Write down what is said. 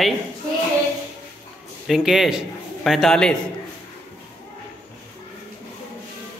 Rinkesh 45।